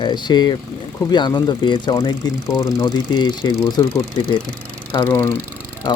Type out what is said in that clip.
সে খুবই আনন্দ পেয়েছে অনেক দিন পর নদীতে এসে গোসল করতে পেরে, কারণ।